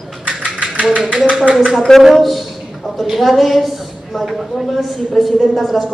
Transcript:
Bueno, buenas tardes a todos, autoridades, mayordomas y presidentas de las